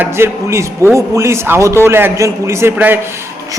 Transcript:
রাজ্যের পুলিশ, বহু পুলিশ আহত হলে একজন পুলিশের প্রায়।